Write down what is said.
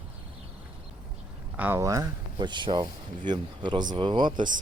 Але почав він розвиватися.